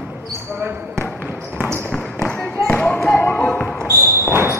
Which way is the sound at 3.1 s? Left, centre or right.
Left.